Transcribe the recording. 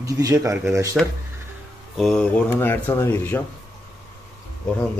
Gidecek arkadaşlar. Orhan'a Ertan'a vereceğim. Orhan da